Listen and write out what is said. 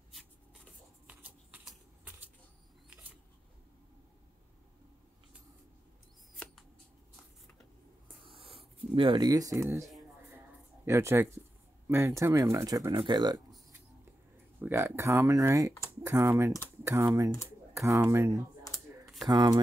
Yo, do you see this? Yo, check. Man, tell me I'm not tripping. Okay, look. We got common, right? Common, common, common, common.